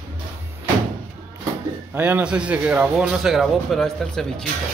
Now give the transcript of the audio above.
Ah, ya no sé si se grabó o no se grabó, pero ahí está el cevichito.